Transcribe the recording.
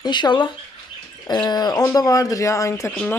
İnşallah onda vardır ya aynı takımda.